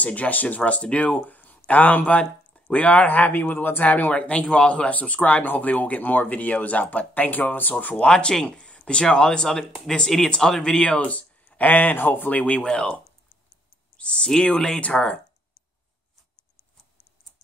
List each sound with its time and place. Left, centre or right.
0.0 s speech: left
0.7 s speech: left
4.1 s speech: left
4.9 s speech: left
8.0 s speech: left
8.6 s a sound: left
9.1 s speech: left
11.0 s speech: left
11.4 s a sound: left
11.9 s speech: left
12.4 s speech: left
13.9 s speech: left